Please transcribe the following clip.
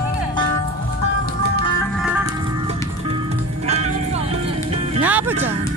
Ne yapacaksın?